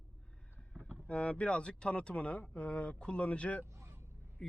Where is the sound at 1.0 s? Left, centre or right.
Left.